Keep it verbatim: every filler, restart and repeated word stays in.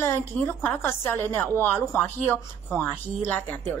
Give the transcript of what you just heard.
今日你看到够少年的，哇，你欢喜哦，欢喜啦，定著。